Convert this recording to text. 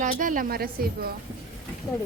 ಅದಲ್ಲ ಮರ ಸೇಬು.